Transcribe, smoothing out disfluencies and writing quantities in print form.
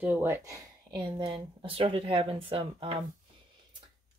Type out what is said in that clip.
do it. And then I started having some